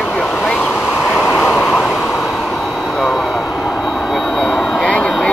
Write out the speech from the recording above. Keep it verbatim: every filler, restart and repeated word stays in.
You a place for crying out loud money. So, uh, but uh, gang had made.